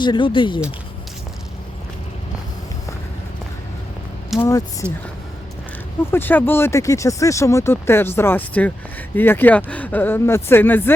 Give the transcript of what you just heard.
Люди є. Молодці. Ну, хоча були такі часи, що ми тут теж з Растю, і як я на.